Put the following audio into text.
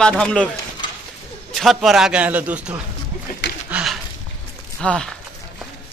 बाद हम लोग छत पर आ गए हैं दोस्तों। हाँ।